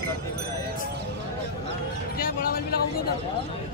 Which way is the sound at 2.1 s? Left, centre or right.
Left.